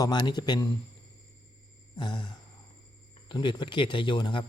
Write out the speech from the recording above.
ต่อมานี้จะเป็น สมเด็จวัดเกศไชโยนะครับ